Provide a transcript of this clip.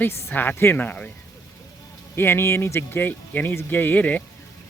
સાથે ના આવે. એ એની જગ્યાએ એ રહે.